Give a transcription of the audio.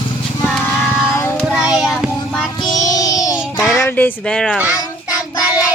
Mauray mo makita. Viral days, viral. Ang tagbalay.